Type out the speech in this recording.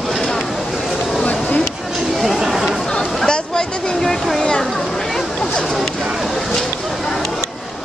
That's why they think you're Korean.